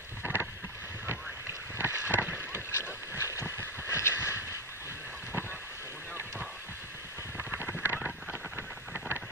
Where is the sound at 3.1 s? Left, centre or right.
Left.